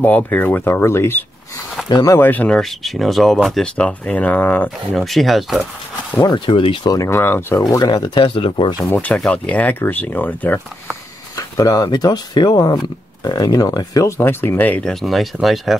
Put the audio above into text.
Bulb here with our release. My wife's a nurse. She knows all about this stuff, and you know, she has one or two of these floating around, so we're gonna have to test it, of course, and we'll check out the accuracy on it there. But it does feel, you know, it feels nicely made. It has a nice heft.